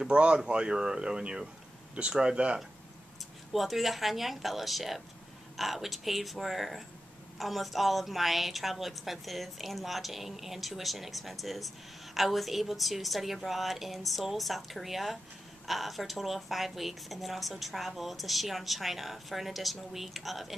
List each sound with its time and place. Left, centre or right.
0.0 s speech: right
3.5 s a woman's voice: centre